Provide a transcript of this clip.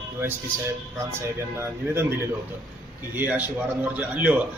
DYSP साहेब, प्रांत साहेब यांना निवेदन दिलेलं होतं की हे असे वारंवार जे हल्ले.